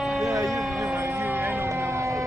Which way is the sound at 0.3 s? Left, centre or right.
Right.